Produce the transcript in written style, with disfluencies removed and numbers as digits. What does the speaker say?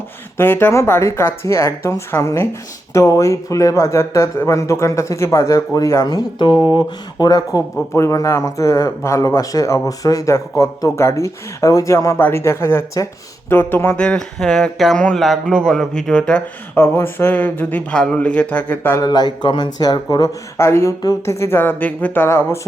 তো এটা আমার বাড়ির কাছে, একদম সামনে। তো ওই ফুলের বাজারটা মানে দোকানটা থেকে বাজার করি আমি। তো ওরা খুব পরিমাণে আমাকে ভালোবাসে অবশ্যই। দেখো কত গাড়ি, আর ওই যে আমার বাড়ি দেখা যাচ্ছে। তো তোমাদের কেমন লাগলো বলো ভিডিওটা? অবশ্যই যদি ভালো লেগে থাকে তাহলে like, comment, share করো। আর ইউটিউব থেকে যারা দেখবে তারা অবশ্যই।